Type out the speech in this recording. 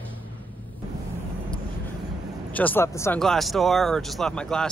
Just left the sunglass store, or just left my glass.